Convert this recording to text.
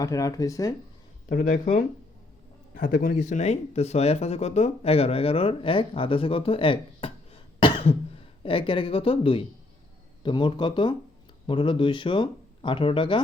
8-এর 8 হয়েছে। তারপরে দেখো হাতে কোনো কিছু নাই, তো 6 আর 5-এ কত? 11, 11-র 1, হাতে আছে কত? 1, 1 আর 1 কত? 2। তো মোট কত? মোট হলো 218 টাকা।